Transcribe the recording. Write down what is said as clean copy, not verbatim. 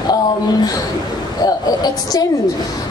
Extend.